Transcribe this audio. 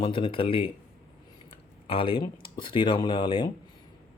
హనుమంతుని తల్లి ఆలయం, శ్రీరాముల ఆలయం.